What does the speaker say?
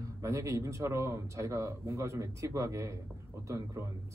만약에 이분처럼 자기가 뭔가 좀 액티브하게 어떤 그런